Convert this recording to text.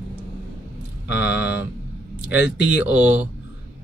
LTO.